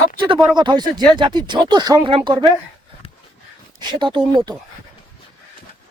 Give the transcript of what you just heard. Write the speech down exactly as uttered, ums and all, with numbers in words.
সবচেয়ে বড় কথা হয়েছে, যে জাতি যত সংগ্রাম করবে সে তত উন্নত।